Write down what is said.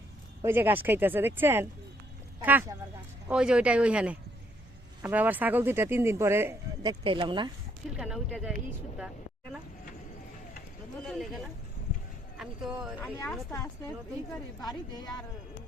ওই যে ঘাস খাইতেছে, দেখছেন? খা, ওই যে ওইটাই ওইখানে। আমরা আবার ছাগল দুইটা 3 দিন পরে দেখতে এলাম না। ছিলকানা ওইটা যায় এই সুদ্ধা না নতুন লেগে না। আমি তো আমি আস্তে আস্তে ই করি, বাড়ি দেই আর।